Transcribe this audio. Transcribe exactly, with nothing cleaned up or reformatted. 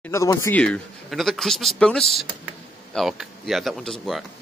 Another one for you. Another Christmas bonus. Oh, yeah, that one doesn't work.